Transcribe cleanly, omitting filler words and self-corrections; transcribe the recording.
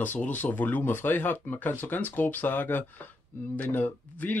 Ihr so oder so Volumen frei habt. Man kann so ganz grob sagen, wenn ihr will.